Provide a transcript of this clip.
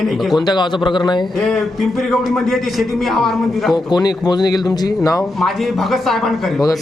कोणत्या गावाचं प्रकरण आहे? हे पिंपरी गवडीमध्ये येते शेती, मी आवारमध्ये राहतो. कोणी मोजणी केली तुमची? नाव? माझी भगत साहेबांकडे. भगत.